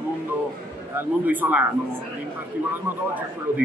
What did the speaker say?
Al mondo isolano, in particolar modo oggi a quello di